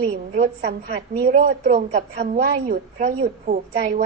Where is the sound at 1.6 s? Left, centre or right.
Right.